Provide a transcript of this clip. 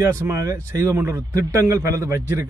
வித்தியாசமாக செய்வோம் என்ற ஒரு திட்டங்கள் பலது வச்சிருக்கு.